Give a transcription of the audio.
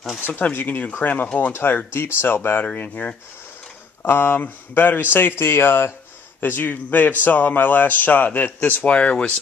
Sometimes you can even cram a whole entire deep cell battery in here. Battery safety, as you may have saw in my last shot, that this wire was